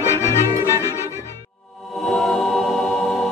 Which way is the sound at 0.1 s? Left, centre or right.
Left.